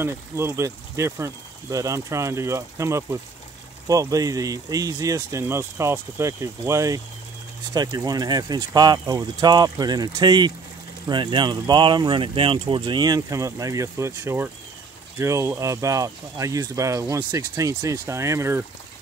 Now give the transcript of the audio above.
It a little bit different, but I'm trying to come up with what will be the easiest and most cost-effective way. Just take your 1.5 inch pipe over the top, put in a T, run it down to the bottom, run it down towards the end, come up maybe a foot short. Drill about, I used about a 1/16 inch diameter.